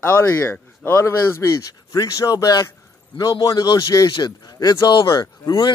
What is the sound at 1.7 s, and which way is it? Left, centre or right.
A man's voice, left.